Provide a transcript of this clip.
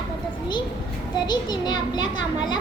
असली तरी तिने आपल्या कामाला.